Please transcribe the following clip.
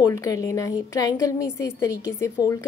Fold कर लेना है। ट्रायंगल में इसे इस तरीके से फोल्ड।